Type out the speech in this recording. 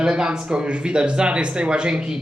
Elegancko już widać zarys tej łazienki.